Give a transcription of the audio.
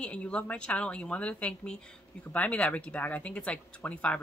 And you love my channel and you wanted to thank me, you could buy me that Ricky bag. I think it's like 25 or